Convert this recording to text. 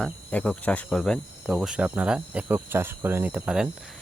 একক চাষ করবেন, তো অবশ্যই আপনারা একক চাষ করে নিতে পারেন।